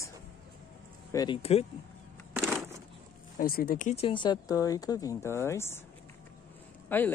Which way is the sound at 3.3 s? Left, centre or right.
Left.